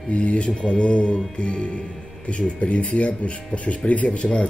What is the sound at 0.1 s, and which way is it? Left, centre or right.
Speech, left.